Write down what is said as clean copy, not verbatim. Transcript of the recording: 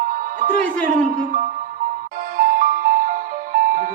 എത്ര വയസ്സായിട്ട് നിനക്ക്?